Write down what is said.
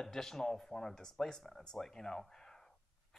Additional form of displacement. It's like, you know,